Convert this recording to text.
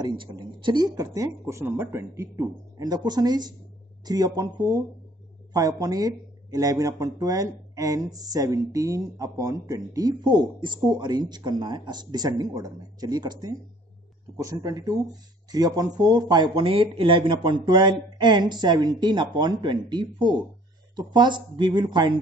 Arrange कर लेंगे। चलिए करते हैं question number 22 and the question is 3/4, 5/8, 11/12 and 17/24। इसको अरेंज करना है डिसेंडिंग ऑर्डर में। चलिए करते हैं। तो question 22, 3/4, 5/8, 11/12 and 17/24। तो first we will find